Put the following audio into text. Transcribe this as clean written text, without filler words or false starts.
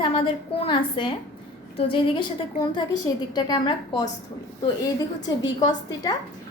আমাদের কোণ আছে, তো যেদিকের সাথে কোণ থাকে সেই দিকটাকে আমরা কস ধরি। তো এই দিক হচ্ছে V cos theta.